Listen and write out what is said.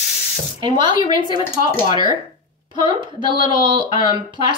And while you rinse it with hot water, pump the little plastic